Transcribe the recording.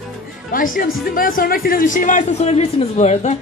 Başlayalım. Sizin bana sormak istediğiniz bir şey varsa sorabilirsiniz bu arada.